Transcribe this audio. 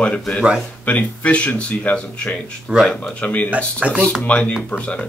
Quite a bit. Right. But efficiency hasn't changed that much. I mean, it's a minute percentage.